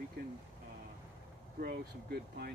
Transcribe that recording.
We can grow some good pine.